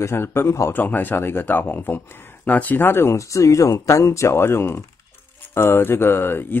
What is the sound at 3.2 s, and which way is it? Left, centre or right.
Speech, left.